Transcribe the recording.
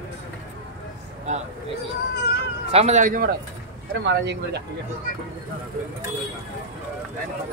हाँ, सामने जाके महाराज। अरे महाराज, एक मिनट जाइए।